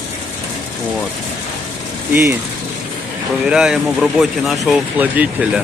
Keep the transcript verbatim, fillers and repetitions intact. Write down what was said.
От. І провіряємо в роботі нашого охладителя.